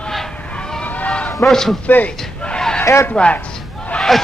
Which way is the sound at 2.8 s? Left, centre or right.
Left.